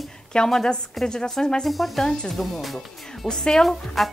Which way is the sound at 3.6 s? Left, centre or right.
Centre.